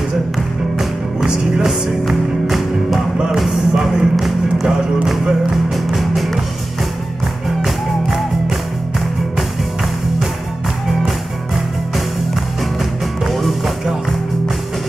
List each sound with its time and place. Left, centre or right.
1.6 s music: centre
5.9 s music: centre
8.1 s music: centre
13.3 s music: centre